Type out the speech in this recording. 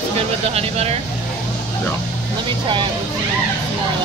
Good with the honey butter? Yeah. Let me try it with some more.